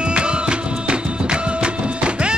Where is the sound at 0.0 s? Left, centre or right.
Right.